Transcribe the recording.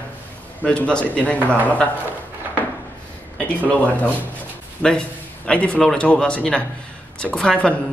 Bây giờ chúng ta sẽ tiến hành vào lắp đặt Active Flow vào hệ thống. Đây, Active Flow này trong hộp ra sẽ như này, sẽ có hai phần.